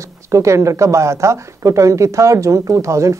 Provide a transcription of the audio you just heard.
के अंडर कब आया था? तो 23 जून 2000।